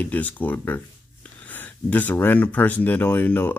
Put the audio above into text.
Discord, bro. Just a random person that don't even know.